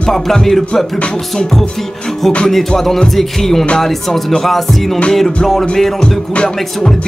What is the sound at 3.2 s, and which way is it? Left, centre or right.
Music, centre.